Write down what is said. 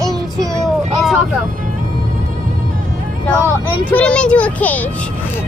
Into a taco. No, put him into a cage.